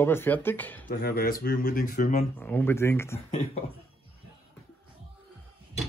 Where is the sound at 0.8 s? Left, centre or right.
Left.